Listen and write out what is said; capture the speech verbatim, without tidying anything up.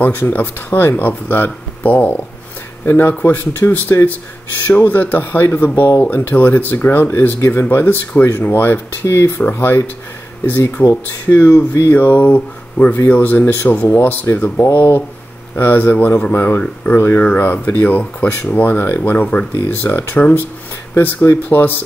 Function of time of that ball. And now question two states, show that the height of the ball until it hits the ground is given by this equation, y of t for height is equal to V O, where V O is initial velocity of the ball. Uh, as I went over my earlier uh, video, question one, I went over these uh, terms. Basically, plus